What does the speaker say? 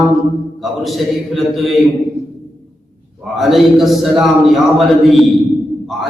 ഖബർ ശരീഫിലെത്തുകയും വഅലൈക്കസ്സലാം യാ വലദി.